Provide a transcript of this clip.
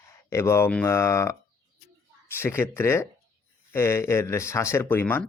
এবং সেক্ষেত্রে এর শ্বাসের পরিমাণ।